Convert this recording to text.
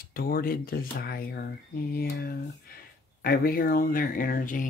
Distorted desire. Yeah. Over here on their energy.